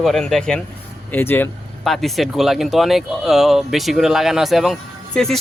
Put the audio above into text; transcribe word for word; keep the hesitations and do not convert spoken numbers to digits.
করেন দেখেন এই যে পাতি সেটগুলা কিন্তু অনেক বেশি করে লাগানো আছে এবং চেসিস।